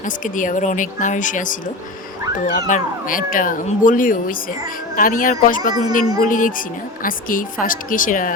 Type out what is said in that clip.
আজকে দিয়ে আবার অনেক মানুষই আসছিল, তো আবার একটা বলিও হইছে। তা আমি আর কসবা কোনোদিন বলি দেখছি না, আজকেই ফার্স্ট কেশেরা।